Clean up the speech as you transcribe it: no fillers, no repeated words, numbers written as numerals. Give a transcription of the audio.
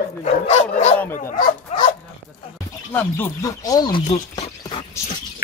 Orada devam edelim. Lan dur dur oğlum dur.